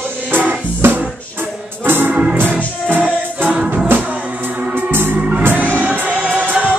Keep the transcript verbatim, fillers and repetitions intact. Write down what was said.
The unsearchable riches of Christ.